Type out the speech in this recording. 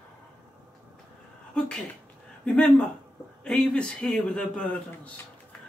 Okay, remember, Eve is here with her burdens.